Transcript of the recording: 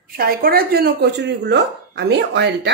fry করার জন্য কচুরিগুলো আমি অয়েলটা